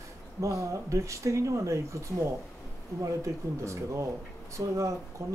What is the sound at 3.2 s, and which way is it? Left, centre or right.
Speech, right.